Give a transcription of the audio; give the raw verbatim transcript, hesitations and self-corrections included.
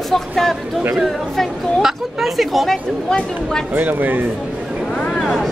Confortable, donc euh, en fin de compte, Par contre, pas assez grand. Mettre moins de watts. Oui, non mais... Ah.